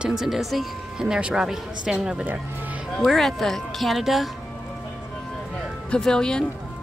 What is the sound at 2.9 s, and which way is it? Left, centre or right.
Speech, centre.